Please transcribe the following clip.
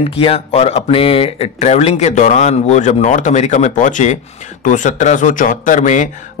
किया और अपने ट्रैवलिंग के दौरान वो जब नॉर्थ अमेरिका में पहुंचे तो 1774 में।